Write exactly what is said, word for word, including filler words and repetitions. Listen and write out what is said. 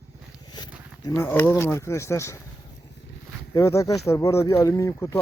Hemen alalım arkadaşlar. Evet arkadaşlar, bu arada bir alüminyum kutu.